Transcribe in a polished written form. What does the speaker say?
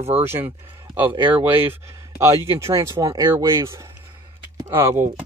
Version of Airwave. You can transform Airwave, well,